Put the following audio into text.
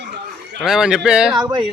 ఏమని చెప్పి.